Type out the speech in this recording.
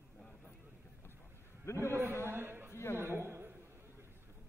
Le numéro 5, Tiago.